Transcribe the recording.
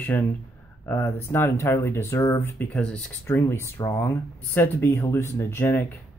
That's not entirely deserved because it's extremely strong. It's said to be hallucinogenic.